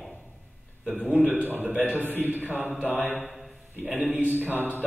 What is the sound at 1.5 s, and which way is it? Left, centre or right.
Speech, right.